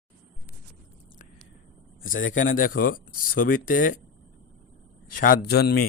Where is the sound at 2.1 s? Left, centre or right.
Left.